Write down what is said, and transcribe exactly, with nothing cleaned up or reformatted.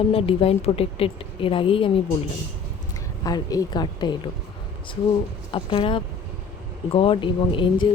না divine protected, এর আগেই আমি বললাম, আর এই কার্ডটা এলো। সো আপনারা গড এবং এঞ্জেল।